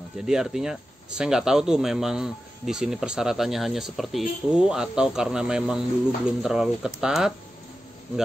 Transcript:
Jadi artinya saya nggak tahu tuh memang di sini persyaratannya hanya seperti itu atau karena memang dulu belum terlalu ketat.